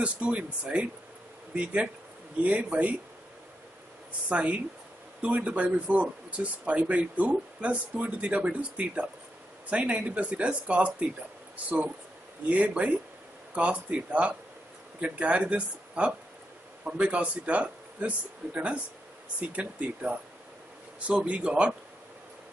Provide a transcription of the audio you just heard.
This 2 inside, we get A by sine 2 into pi by 4, which is pi by 2, plus 2 into theta by 2 is theta. Sin 90 plus theta is cos theta. So A by cos theta, you can carry this up, 1 by cos theta is written as secant theta. So we got